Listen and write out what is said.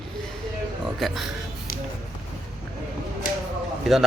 Okay, ಇದೊಂದು.